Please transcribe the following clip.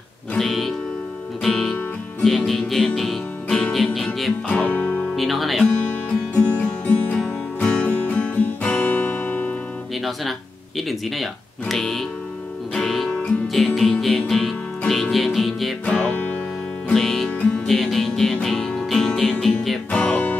Nqis, nqis, nce nqis nce nqis, nqis nce nqis nce pauv. Li no na yom. Li no xwb na. Ib lwm ntxiv na yom. Nqis, nqis, nce nqis nce nqis, nqis nce nqis nce pauv. Nqis, nce nqis nce nqis, nqis nce nqis nce pauv.